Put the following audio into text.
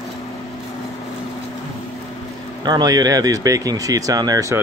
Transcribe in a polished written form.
Normally you'd have these baking sheets on there so